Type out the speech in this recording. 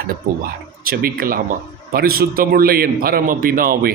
அனுப்புவார். செபிக்கலாமா? பரிசுத்தமுள்ள என் பரமபிதாவே,